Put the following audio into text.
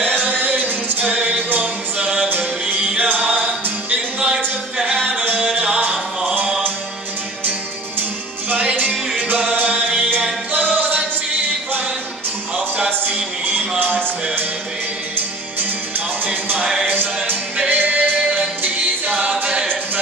Der Wind trägt unsere Lieder in weite Ferne davon. Weit über die endlosen Tiefen, auf dass sie niemals verwehen. Auf den weiten Meeren dieser Welt.